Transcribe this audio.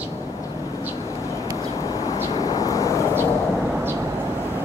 (no speech)